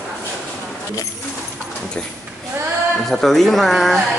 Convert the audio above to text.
Oke. 15.